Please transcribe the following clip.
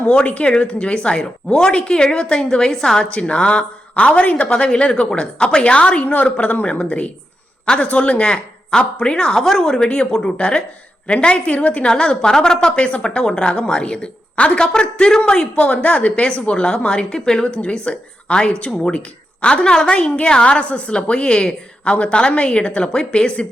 மோடிக்கு 75 வயசு ஆயிரும். மோடிக்கு 75 வயசு ஆச்சுன்னா அவர் இந்த பதவியில இருக்கக்கூடாது. அப்ப யார் இன்னொரு பிரதம மந்திரி, அதை சொல்லுங்க அப்படின்னு அவர் ஒரு வெடியை போட்டு விட்டாரு. 2024 அது பரபரப்பா பேசப்பட்ட ஒன்றாக மாறியது. அதுக்கப்புறம் திரும்ப இப்போ வந்து அது பேசு பொருளாக மாறி இருக்கு. இப்ப 75 வயசு ஆயிடுச்சு மோடிக்கு. அதனாலதான் இங்கே RSSல போய் அவங்க தலைமை இடத்துல போய் பேசி.